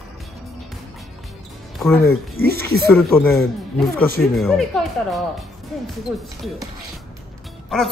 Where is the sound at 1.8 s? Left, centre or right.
Centre.